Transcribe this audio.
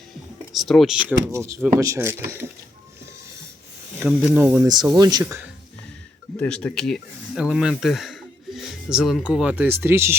Строчечка, вибачайте. Комбінований салончик. Теж такі елементи зеленкуватої стрічечки.